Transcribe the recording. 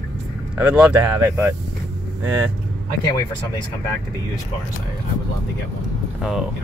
I would love to have it, but eh. I can't wait for some of these to come back to be used cars. I would love to get one. Oh.